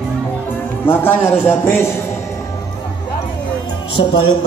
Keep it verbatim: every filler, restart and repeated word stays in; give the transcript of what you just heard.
Makan harus habis sebelum.